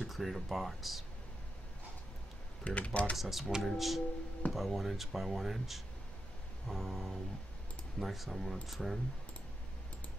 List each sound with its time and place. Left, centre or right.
0.0 s speech: centre
2.6 s speech: left
3.2 s speech: centre